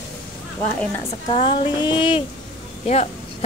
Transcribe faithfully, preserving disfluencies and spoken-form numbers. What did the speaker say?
Wah, enak sekali. Yuk.